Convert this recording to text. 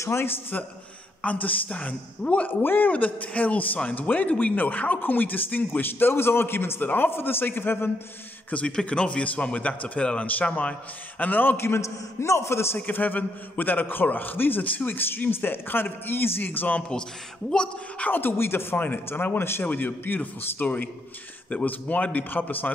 Tries to understand where are the tell signs? Where do we know? How can we distinguish those arguments that are for the sake of heaven? Because we pick an obvious one with that of Hillel and Shammai, and an argument not for the sake of heaven with that of Korach. These are two extremes, they're kind of easy examples. How do we define it? And I want to share with you a beautiful story that was widely publicized.